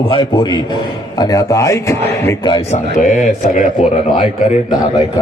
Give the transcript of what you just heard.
भाय पोरी. आणि आता ऐक मी काय सांगतोय सगळ्या पोरांनो, ऐका रे, लहान ऐका.